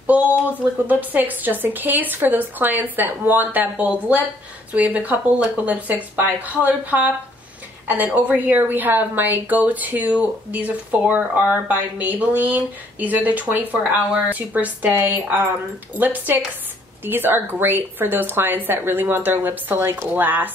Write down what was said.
Bold liquid lipsticks just in case for those clients that want that bold lip. So we have a couple liquid lipsticks by ColourPop. And then over here we have my go-to, these are four are by Maybelline. These are the 24-hour Superstay lipsticks. These are great for those clients that really want their lips to like last.